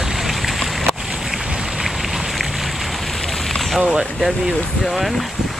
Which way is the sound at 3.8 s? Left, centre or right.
Centre.